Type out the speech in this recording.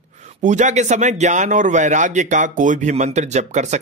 पूजा के समय ज्ञान और वैराग्य का कोई भी मंत्र जप कर सकते।